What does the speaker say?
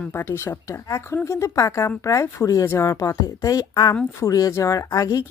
পাটিসাপটা। এখন কিন্তু পাকা আম প্রায় ফুরিয়ে যাওয়ার পথে, তাই আম ফুরিয়ে যাওয়ার আগেই।